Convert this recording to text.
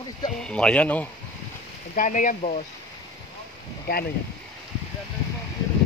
Ayan oh. Magkano yan, boss? Magkano yan?